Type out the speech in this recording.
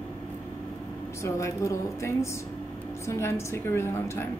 So like little things sometimes take a really long time.